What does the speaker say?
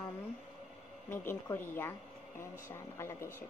Made in Korea. Ayan siya, nakalagay siya.